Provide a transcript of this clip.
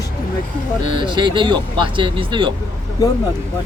Demek ki var. Şeyde yok, bahçemizde yok. Görmedim.